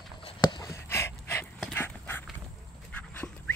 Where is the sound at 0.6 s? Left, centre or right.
Left.